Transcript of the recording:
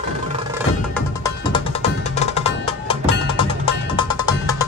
(no speech)